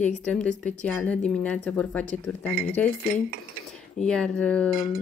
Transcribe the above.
Extrem de specială, dimineața vor face turta miresei, iar